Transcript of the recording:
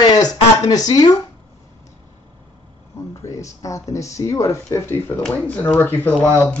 Andreas Athanasiou. Andreas Athanasiou out of 50 for the Wings, and a rookie for the Wild,